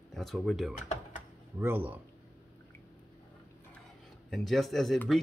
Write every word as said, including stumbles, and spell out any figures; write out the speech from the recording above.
That's what we're doing. Real low. And just as it reaches